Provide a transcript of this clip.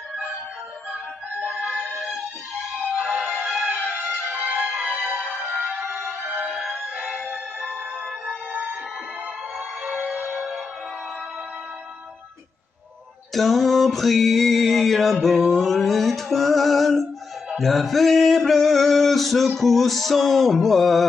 Tanpri, la bonne étoile, la fée bleue secoue son voile.